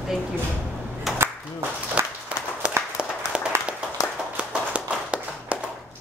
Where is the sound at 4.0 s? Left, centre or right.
Left.